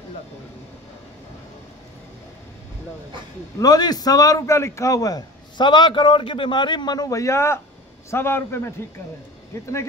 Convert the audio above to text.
लो जी, 1.25 रुपया लिखा हुआ है। 1.25 करोड़ की बीमारी मनु भैया 1.25 रुपए में ठीक कर रहे हैं। कितने की?